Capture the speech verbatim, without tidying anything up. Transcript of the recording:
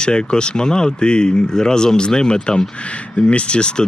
Як космонавт, і разом з ними там вмісті.